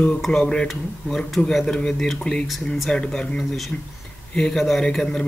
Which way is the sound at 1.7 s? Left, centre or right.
Centre.